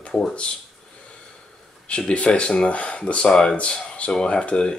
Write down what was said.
Ports should be facing the sides, so we'll have to